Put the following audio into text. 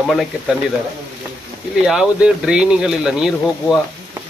ಗಮನಕ್ಕೆ ತಂದಿದ್ದಾರೆ. ಇಲ್ಲಿ ಯಾವುದೇ ಡ್ರೈನಿಗಳಿಲ್ಲ, ನೀರು ಹೋಗುವ.